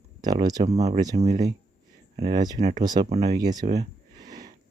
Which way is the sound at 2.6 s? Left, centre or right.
Right.